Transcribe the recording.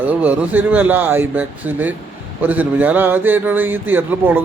അത് വെറും സിനിമയല്ല, ഐമാക്സിൽ ഒരു സിനിമ. ഞാൻ ആദ്യമായിട്ടാണ് ഈ തിയേറ്ററിൽ പോണത്.